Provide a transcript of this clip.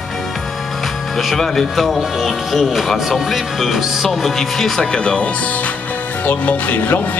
Le cheval étant au trot rassemblé peut, sans modifier sa cadence, augmenter l'amplitude.